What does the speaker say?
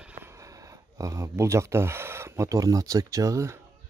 Бул жакта моторный отсек жагы.